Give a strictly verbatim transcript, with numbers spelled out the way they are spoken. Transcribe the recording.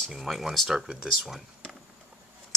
You might want to start with this one.